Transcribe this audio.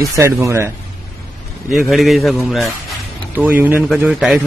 इस साइड घूम रहा है, ये घड़ी के जैसा घूम रहा है। तो यूनियन का जो टाइट।